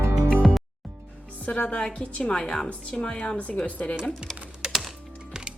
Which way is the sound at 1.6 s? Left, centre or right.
Left.